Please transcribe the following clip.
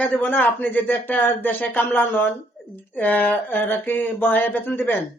দেবো না। আপনি যদি একটা দেশে কামলা নন, এরা কি বহায় বেতন দিবেন?